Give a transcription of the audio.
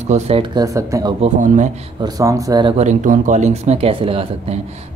को सेट कर सकते हैं ओप्पो फ़ोन में और सॉन्ग्स वगैरह को रिंगटोन कॉलिंग्स में कैसे लगा सकते हैं।